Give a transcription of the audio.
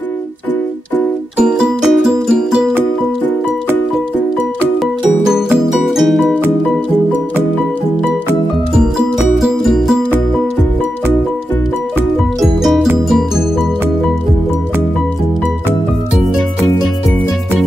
(no speech)